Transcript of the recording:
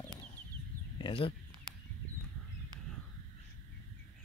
Is it?